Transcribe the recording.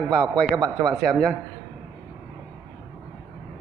Vào quay các bạn cho bạn xem nhé.